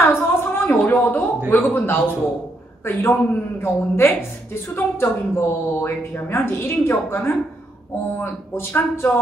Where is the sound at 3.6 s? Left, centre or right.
Left.